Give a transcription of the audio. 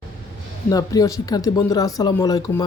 না প্রিয় শিক্ষার্থী বন্ধুরা, আসসালামু আলাইকুম।